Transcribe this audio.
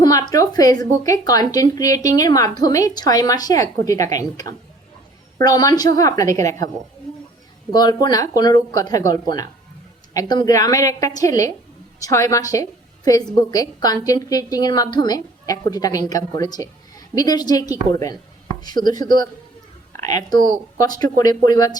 শুধুমাত্র ফেসবুকে কন্টেন্ট ক্রিয়েটিংয়ের মাধ্যমে 6 মাসে 1 কোটি টাকা ইনকাম। প্রমাণসহ আপনাদেরকে দেখাবো। গল্প না, কোনো রূপকথার গল্প না। একদম গ্রামের একটা ছেলে 6 মাসে ফেসবুকে কন্টেন্ট ক্রিয়েটিংয়ের মাধ্যমে 1 কোটি টাকা ইনকাম করেছে। বিদেশ যেয়ে কি করবেন? শুধু শুধু এত কষ্ট করে পরিবার।